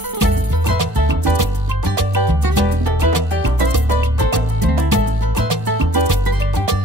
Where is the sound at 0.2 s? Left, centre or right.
Right.